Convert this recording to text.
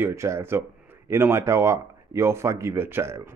Your child. So, it no matter what, you forgive your child.